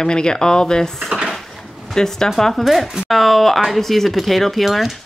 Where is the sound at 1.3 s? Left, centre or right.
Centre.